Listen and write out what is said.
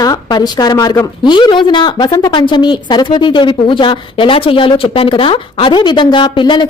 పరిష్కార మార్గం. ఈ రోజున వసంత పంచమి సరస్వతీదేవి పూజ ఎలా చేయాలో చెప్పాను కదా. అదే విధంగా పిల్లల